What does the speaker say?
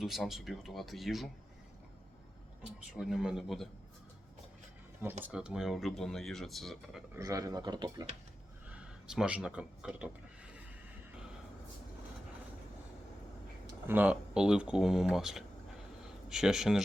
Буду сам собі готувати їжу. Сьогодні в мене буде, можна сказати, моя улюблена їжа — це жарена картопля. Смажена картопля. На оливковому маслі. Ще не.